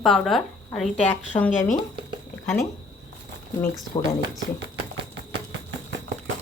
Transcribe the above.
Powder আর এটা একসঙ্গে আমি এখানে মিক্স করে নিচ্ছি।